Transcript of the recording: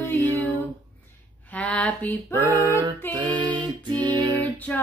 You. Happy birthday, dear.